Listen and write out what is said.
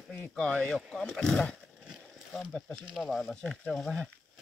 Liikaa ei ole kampetta sillä lailla. Se on vähän.